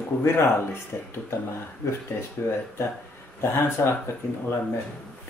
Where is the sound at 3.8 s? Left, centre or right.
Left.